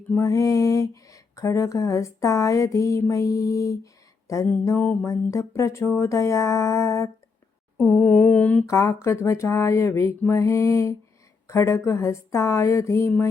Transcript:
विद्महे खड्गहस्ताय धीमहि तन्नो मन्दप्रचोदयात्. ॐ काकध्वजाय विद्महे खड्गहस्ताय धीमहि.